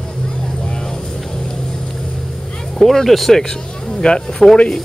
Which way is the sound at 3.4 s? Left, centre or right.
Left.